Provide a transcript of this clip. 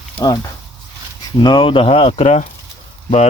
8, 9, 10, 11, 12.